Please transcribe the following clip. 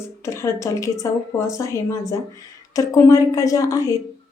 तर हरतालिकेचा उपवास आहे माझा. तर कुमारिका ज्या आहेत.